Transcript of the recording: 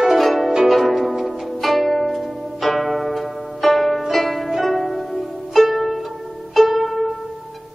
(no speech)